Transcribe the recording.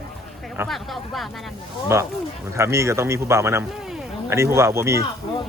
ไปกับผู้บ่าวก็ต้องเอาผู้บ่าวมานำ บ่ ถ้ามีก็ต้องมีผู้บ่าวมานำ อันนี้ผู้บ่าวบ่มี.